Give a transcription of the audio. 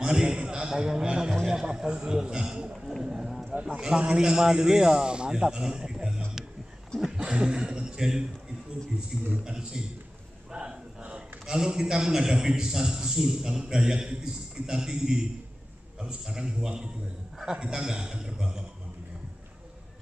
Mari kita Sayangnya ngomongnya pasang dulu. Pasang 5 dulu ya, mantap. Ya, kalau di dalam ilmu intelijen itu disimbolkan C. Kalau kita menghadapi desas-desus, kalau daya kritis kita tinggi, kalau sekarang hoak itu ya, kita nggak akan terbawa kemana-mana.